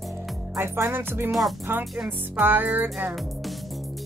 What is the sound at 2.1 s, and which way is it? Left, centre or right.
Music, right.